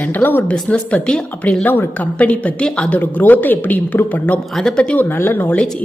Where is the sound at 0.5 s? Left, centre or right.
Centre.